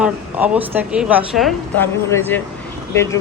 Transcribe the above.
অবস্থা কি বাসার? তো আমি হলো এই যে বেডরুম।